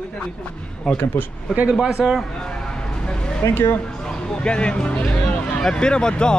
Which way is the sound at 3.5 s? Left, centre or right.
Left.